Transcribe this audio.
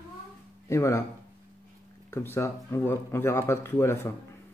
Et voilà. Comme ça, on verra pas de clous à la fin.